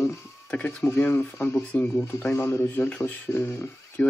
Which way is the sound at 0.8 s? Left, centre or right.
Left.